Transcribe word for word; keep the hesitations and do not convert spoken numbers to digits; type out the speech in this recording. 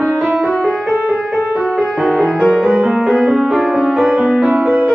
(no speech)